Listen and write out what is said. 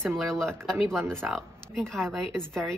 Similar look. Let me blend this out. Pink highlight is very